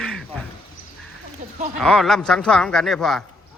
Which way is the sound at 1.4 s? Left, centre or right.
Right.